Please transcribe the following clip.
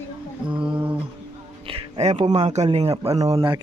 Ayan po mga kalingap, ano,